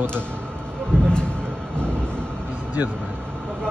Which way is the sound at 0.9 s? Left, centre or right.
Left.